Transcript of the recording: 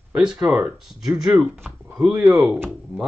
Base cards, Juju, Julio,